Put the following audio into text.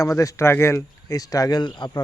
আমাদের স্ট্রাগল, এই স্ট্রাগল আপনারা।